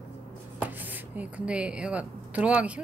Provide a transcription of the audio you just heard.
근데 얘가 들어가기 힘.